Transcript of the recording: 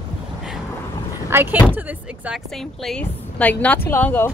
I came to this exact same place like not too long ago.